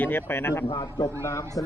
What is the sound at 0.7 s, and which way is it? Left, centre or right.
Speech, left.